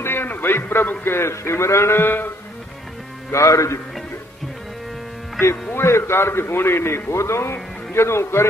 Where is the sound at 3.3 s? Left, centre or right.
Left.